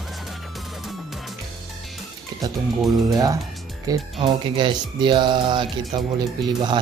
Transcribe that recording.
Kita tunggu dulu ya. Oke guys, dia kita boleh pilih bahasa.